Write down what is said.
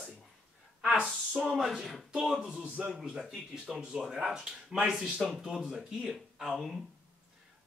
Assim, a soma de todos os ângulos daqui que estão desordenados, mas estão todos aqui, A1,